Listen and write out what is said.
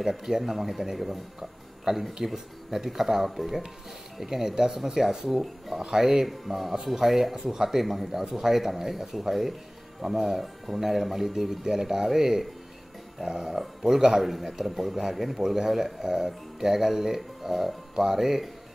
එකත් කියන්න මම හිතන්නේ ඒක මම කලින් කියපු නැති කතාවක් ඒක. ඒ කියන්නේ 1986 86 87 මම හිතන්නේ 86 තමයි 86 මම කුරුණෑගල මලියදේව විද්‍යාලයට ආවේ පොල්ගහවෙල. ඇත්තටම පොල්ගහ කියන්නේ පොල්ගහවෙල කෑගල්ලේ පාරේ.